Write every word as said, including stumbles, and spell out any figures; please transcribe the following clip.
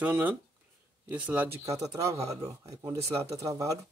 Funcionando. E esse lado de cá tá travado, ó. Aí quando esse lado tá travado,